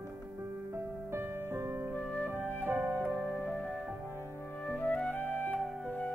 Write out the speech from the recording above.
(no speech)